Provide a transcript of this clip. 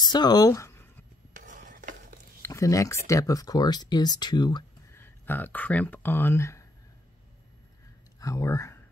So the next step, of course, is to crimp on our